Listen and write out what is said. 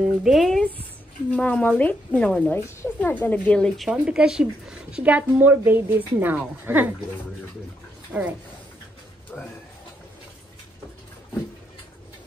This Mama Lit, no, she's not gonna be lechon because she got more babies now. I gotta get over here, babe. All right.